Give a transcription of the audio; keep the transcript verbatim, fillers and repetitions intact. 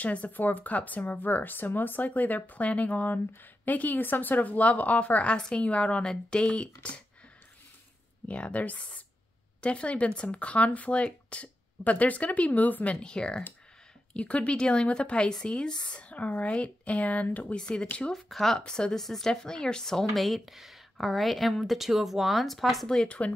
Is the Four of Cups in reverse. So most likely they're planning on making you some sort of love offer, asking you out on a date. Yeah, there's definitely been some conflict, but there's gonna be movement here. You could be dealing with a Pisces, all right? And we see the Two of Cups. So this is definitely your soulmate, all right? And the Two of Wands, possibly a twin.